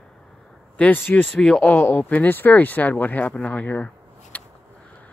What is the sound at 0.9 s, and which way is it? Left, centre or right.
Speech, left.